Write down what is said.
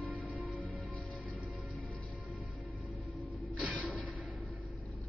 (no speech)